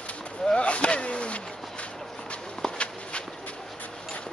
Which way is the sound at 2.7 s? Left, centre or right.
Left.